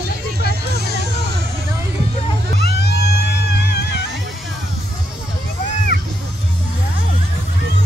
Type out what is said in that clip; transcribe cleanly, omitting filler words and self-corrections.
(no speech)